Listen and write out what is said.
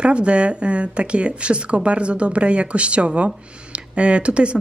Naprawdę takie wszystko bardzo dobre jakościowo. Tutaj są